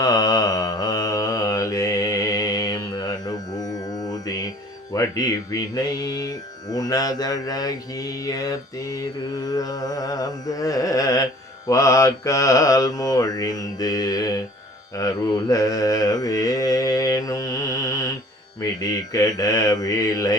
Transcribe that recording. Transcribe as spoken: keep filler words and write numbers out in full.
அனுபூதி வடிவினை உனதழகிய திரு ஆர்ந்த வாக்கால் மொழிந்து அருள வேணும் மிடிகடவிளை.